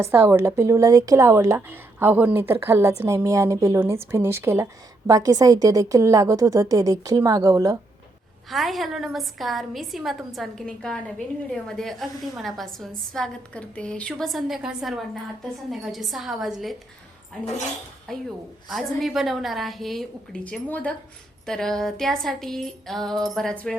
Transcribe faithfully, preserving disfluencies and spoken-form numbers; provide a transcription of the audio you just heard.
जास्त आवडला. पिलूला देखील आवडला. आहोंनी तर खाल्लाच नाही, मी आणि पिलूनीच फिनिश केला. बाकी साहित्य देखील लागत होतं, ते देखील मागवलं. हाय, हॅलो, नमस्कार. मी सीमा, तुमचं आणखीन एका नवीन व्हिडिओमध्ये अगदी मनापासून स्वागत करते. शुभ संध्याकाळ सर्वांना. आता संध्याकाळचे सहा वाजलेत आणि अय्यो, आज मी बनवणार आहे उकडीचे मोदक. तर अ, त्यासाठी अ, बराच वेळ.